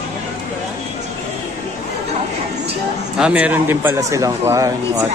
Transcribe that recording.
Ah, meron din pala silang kwan,